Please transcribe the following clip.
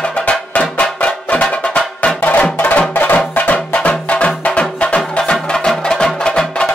(no speech)